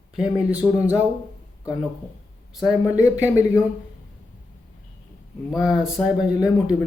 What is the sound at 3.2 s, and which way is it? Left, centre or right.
Speech, centre.